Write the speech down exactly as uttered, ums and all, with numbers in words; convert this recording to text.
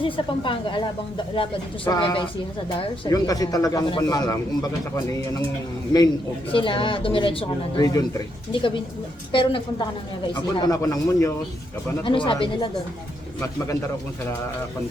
Kasi sa Pampanga, alabang alaba dito sa Sa- Nueva Ecija, sa D A R? Sa Yun kasi talaga ang kwan malam, kumbaga sa kwan eh, yan ang main office. Sila, dumiretso ka na doon. Region three. Hindi ka bin- pero nagpunta ka ng Nueva Ecija. Ang punta na ako ng Muñoz, Cabanatuan. Ano sabi nila doon? Mas maganda raw kung sa kwan.